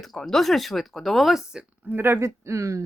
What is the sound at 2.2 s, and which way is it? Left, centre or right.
Speech, right.